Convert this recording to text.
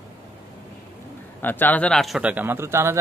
4800 টাকা, মাত্র 4000।